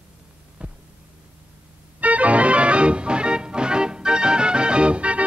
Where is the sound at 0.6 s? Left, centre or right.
Right.